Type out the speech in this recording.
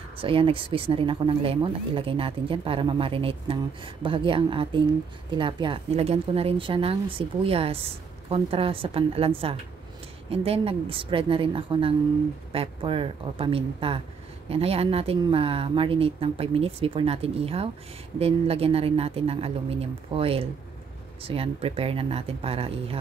So ayan, nag-squeeze na rin ako ng lemon at ilagay natin dyan para ma-marinate ng bahagya ang ating tilapia. Nilagyan ko na rin siya ng sibuyas kontra sa lansa. And then, nag-spread na rin ako ng pepper or paminta. Yan, hayaan natin ma-marinate ng 5 minutes before natin ihaw. Then, lagyan na rin natin ng aluminum foil. So yan, prepare na natin para ihaw.